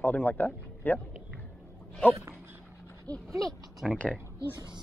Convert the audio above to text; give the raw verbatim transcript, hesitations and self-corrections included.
Hold him like that. Yeah. Oh. He flicked. Okay. He's.